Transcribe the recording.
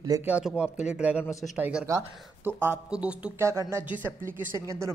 लेके आ चुका हूँ आपके लिए dragon versus tiger का। तो आपको दोस्तों क्या करना है, जिस एप्लीकेशन के अंदर